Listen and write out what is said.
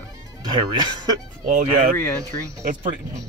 Diarrhea. Well, yeah. Diarrhea entry. That's pretty.